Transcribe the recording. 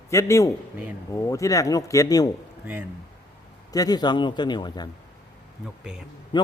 7 นิ้ว แม่น โอ้ ที่แรกยก 7 นิ้ว แม่น เทื่อที่สองยกจักนิ้วอาจารย์ ยก 8 ย